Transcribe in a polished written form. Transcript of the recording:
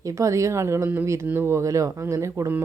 ഇപ്പോൾ അധികം ആളുകളൊന്നും വിരുന്ന് പോകലോ അങ്ങനെ കുടുംബ.